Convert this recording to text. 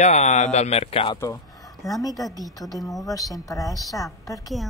Dal mercato. La me ga dito de moverse in presa, parché